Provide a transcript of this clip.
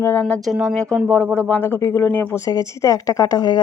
রান্নার জন্য আমি এখন বড় বড় বাঁধাকপিগুলো নিয়ে বসে গেছি। তো একটা কাটা হয়ে গেছে।